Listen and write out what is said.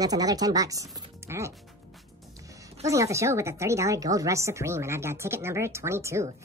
That's another 10 bucks. All right. Closing out the show with the $30 Gold Rush Supreme, and I've got ticket number 22.